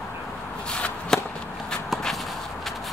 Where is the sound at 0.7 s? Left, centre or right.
Centre.